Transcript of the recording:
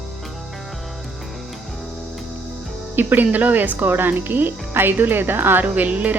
ఇప్పుడు ఇందులో వేసుకోవడానికి 5 లేదా 6 వెల్లుల్లి.